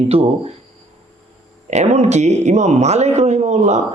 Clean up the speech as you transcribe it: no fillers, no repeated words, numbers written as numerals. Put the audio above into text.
কিন্তু এমনকি ইমাম মালিক রহিমাহুল্লাহ।